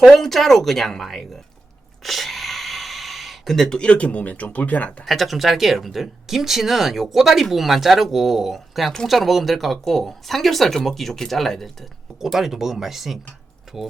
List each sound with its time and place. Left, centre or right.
0.1 s speech: centre
2.0 s gasp: centre
3.8 s speech: left
5.0 s speech: centre